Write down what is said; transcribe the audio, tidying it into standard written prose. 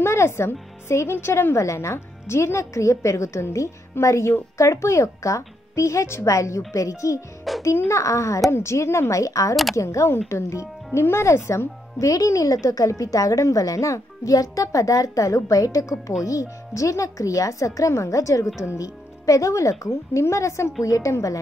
నిమ్మరసం సేవించడం వలన జీర్ణక్రియ పెరుగుతుంది మరియు కడుపు యొక్క pH value పెరిగి తిన్న ఆహారం జీర్ణమై ఆరోగ్యంగా ఉంటుంది. నిమ్మరసం వేడి నీళ్లతో కలిపి తాగడం వలన వ్యర్థ పదార్థాలు బయటకు పోయి జీర్ణక్రియ సక్రమంగా జరుగుతుంది. పెదవులకు నిమ్మరసం పూయటం వలన.